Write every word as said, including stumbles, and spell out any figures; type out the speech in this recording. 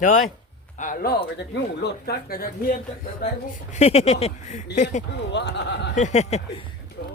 โดย อ่าล้อก็จะยู่รถจักรก็จะเฮียนจักแบบใดบุ เฮียนคือว่า